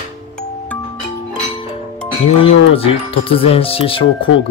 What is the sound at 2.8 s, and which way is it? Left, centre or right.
Speech, left.